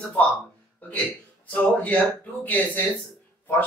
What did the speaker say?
Formed. Okay, so here two cases. First